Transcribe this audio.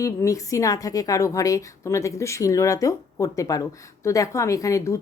Mixie না থাকে কারো ঘরে, তোমরা কিন্তু শিলনোড়াতেও করতে পারো। তো দেখো আমি এখানে দুধ।